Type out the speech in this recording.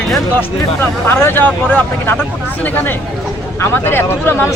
10 minute পার হয়ে যাওয়ার পরেও আপনি কি নাটক করতেছেন এখানে? আমাদের এতগুলো মানুষ।